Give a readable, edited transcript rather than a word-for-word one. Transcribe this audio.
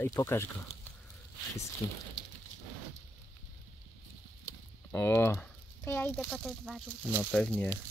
I pokaż go wszystkim. O! To ja idę po te dwa żółte. No pewnie.